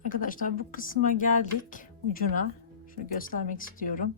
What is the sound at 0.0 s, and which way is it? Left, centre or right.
Speech, left.